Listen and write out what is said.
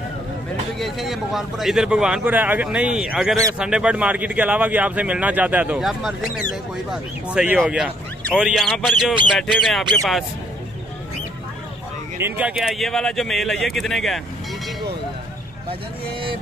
मेरी लोकेशन ये भगवानपुर। इधर भगवानपुर है। अगर नहीं, अगर Sunday bird market के अलावा भी आपसे मिलना चाहता है तो? जब मर्जी मिल ले, कोई बात नहीं। सही हो गया। और यहाँ पर जो बैठे हुए हैं आपके पास, इनका क्या है? ये वाला जो मेल है, ये कितने का है? भाईजान, ये।